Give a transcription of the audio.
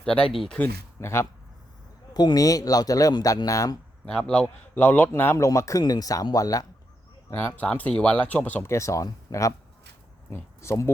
จะได้ดีขึ้นนะครับ พรุ่งนี้เราจะเริ่มดันน้ำนะครับ เราลดน้ำลงมาครึ่งหนึ่ง3วันแล้ว นะครับ3-4 วันแล้วช่วงผสมเกสรนะครับ นี่สมบูรณ์